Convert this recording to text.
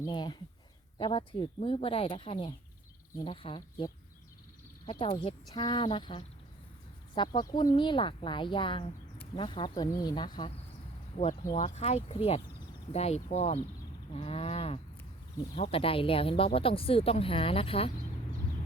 แน่ แต่ว่าถือมือบ่ได้นะคะเนี่ย นี่นะคะ เก็บ พระเจ้าเฮ็ดชานะคะ สรรพคุณมีหลากหลายอย่างนะคะ ตัวนี้นะคะ ปวดหัวคลายเครียดได้พร้อม นี่เขาก็ได้แล้วเห็นบอกว่าต้องซื้อต้องหานะคะ